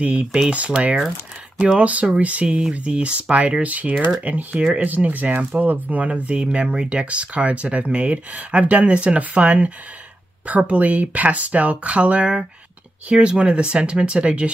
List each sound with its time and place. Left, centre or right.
0.0 s speech: right